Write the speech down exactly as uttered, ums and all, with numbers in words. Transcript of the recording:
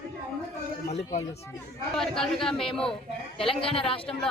మళ్ళీ కాల్ చేస్తాను. వర్కర్లుగా మేము తెలంగాణ రాష్ట్రంలో.